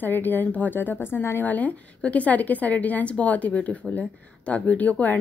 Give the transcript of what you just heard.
सारे डिज़ाइन बहुत ज़्यादा पसंद आने वाले हैं, क्योंकि सारे के सारे डिज़ाइन बहुत ही ब्यूटीफुल है। तो आप वीडियो को एंड